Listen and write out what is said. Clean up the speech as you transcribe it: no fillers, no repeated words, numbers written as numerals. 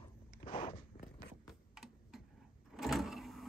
(no speech)